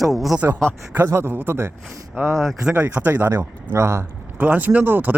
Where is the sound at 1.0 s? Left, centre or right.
Right.